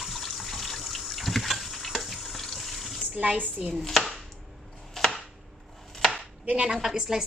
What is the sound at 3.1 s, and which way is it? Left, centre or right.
Speech, right.